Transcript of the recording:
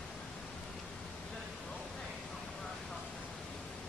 Let it go away.